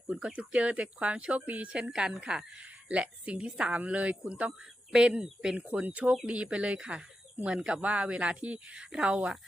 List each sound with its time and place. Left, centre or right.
0.1 s speech: right
2.6 s speech: right
4.9 s speech: centre
5.6 s speech: right; by 9.4 s centre